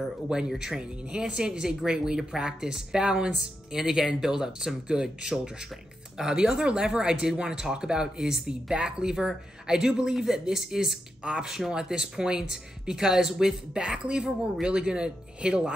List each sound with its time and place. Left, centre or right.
0.6 s speech: centre